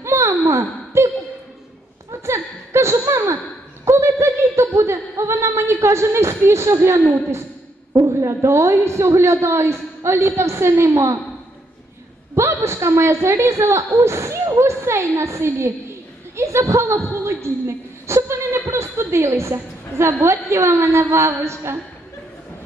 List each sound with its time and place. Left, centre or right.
0.0 s a sound: right
2.2 s a sound: right
8.1 s a woman's voice: right
12.4 s a woman's voice: right
15.4 s a woman's voice: right
16.3 s a woman's voice: right